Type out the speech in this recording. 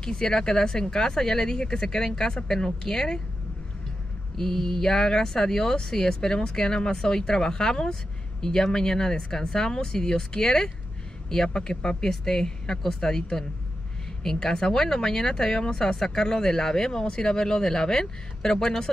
Quisiera quedarse en casa, ya le dije que se quede en casa, pero no quiere. Y ya gracias a Dios, y esperemos que ya nada más hoy trabajamos y ya mañana descansamos, si Dios quiere. Y ya para que papi esté acostadito en casa. Bueno, mañana también vamos a sacarlo de la ven, vamos a ir a ver lo de la ven. Pero bueno, eso.